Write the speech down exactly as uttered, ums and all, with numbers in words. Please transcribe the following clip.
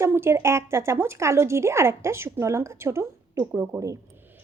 চামচের এক চা চামচ কালো জিরে আর একটা শুকনো লঙ্কা ছোটো টুকরো করে।